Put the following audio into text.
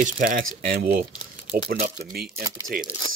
Packs, and we'll open up the meat and potatoes.